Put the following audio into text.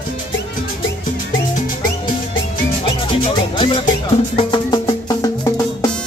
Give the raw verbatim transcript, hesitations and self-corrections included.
Ay, flaquita, ay, flaquita.